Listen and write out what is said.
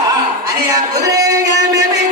అని ఆ కుదిరే.